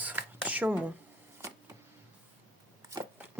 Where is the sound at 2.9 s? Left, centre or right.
Right.